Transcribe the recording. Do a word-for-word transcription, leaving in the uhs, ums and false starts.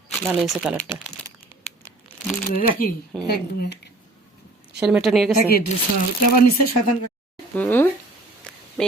ভালো হয়েছে কালারটা। একই, একদম এক। হেলমেটটা নিয়ে গেছে। একই ড্রেস, ওটা আবার নিচে শয়তান। হুম।